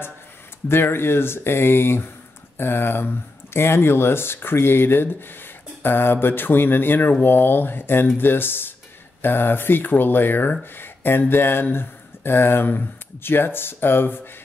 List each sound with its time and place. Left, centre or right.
0.7 s speech: left